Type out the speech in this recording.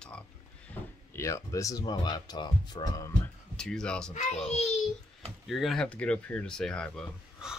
Yep, this is my laptop from 2012. You're gonna have to get up here to say hi, bub.